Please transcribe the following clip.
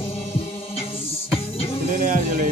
Ini.